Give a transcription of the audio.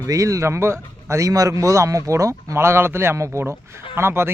வெயில் ரொம்ப அதிகமாக இருக்கும்போது அம்மை போடும், மழை காலத்துலேயும் அம்மை போடும். ஆனால்.